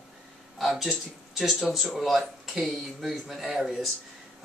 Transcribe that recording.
Just on sort of like key movement areas.